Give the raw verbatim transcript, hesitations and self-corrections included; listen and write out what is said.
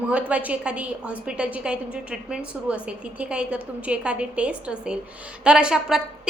महत्त्वाची एखादी हॉस्पिटलची काही तुमची ट्रीटमेंट सुरू असेल, तिथे काही जर तुमची एखादी टेस्ट असेल, तर अशा प्रत्येक.